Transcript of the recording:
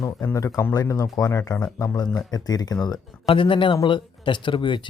എന്നൊരു കംപ്ലൈൻറ്റ് നോക്കുവാനായിട്ടാണ് നമ്മളിന്ന് എത്തിയിരിക്കുന്നത്. ആദ്യം തന്നെ നമ്മൾ ടെസ്റ്റർ ഉപയോഗിച്ച്.